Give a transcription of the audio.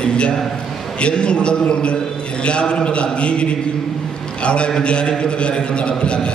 ഇല്ല എന്നുള്ളത് കൊണ്ട് എല്ലാവരും അത് അംഗീകരിക്കും. അവിടെ വിചാരിക്കുന്ന കാര്യങ്ങൾ നടപ്പിലാക്കാൻ.